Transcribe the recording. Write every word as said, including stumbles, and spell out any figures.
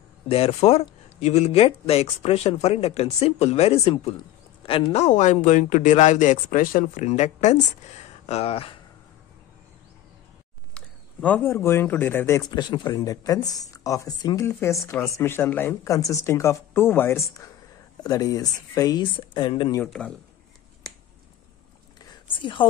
Therefore, you will get the expression for inductance. Simple, very simple. And now I am going to derive the expression for inductance. Uh, now we are going to derive the expression for inductance of a single phase transmission line consisting of two wires, that is phase and neutral. See how